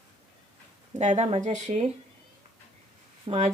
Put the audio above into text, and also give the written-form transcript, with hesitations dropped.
दादा माझ्याशी.